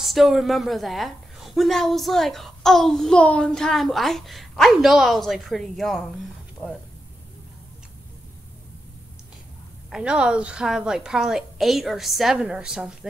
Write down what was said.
Still remember that. When that was like a long time. I know I was like pretty young, but I know I was kind of like probably 8 or 7 or something.